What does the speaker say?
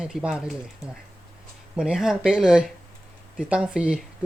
ที่บ้านได้เลยนะ เหมือนในห้างเป๊ะเลย ติดตั้งฟรี